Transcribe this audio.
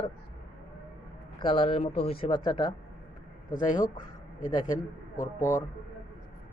কালারের মতো হয়েছে বাচ্চাটা। তো যাই হোক, এই দেখেন ওর পর।